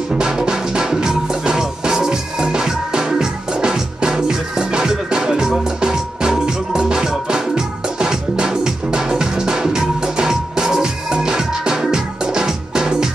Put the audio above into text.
C'est mort. Je laisse parce que ça allait pas. Ça fait toujours que ça va pas.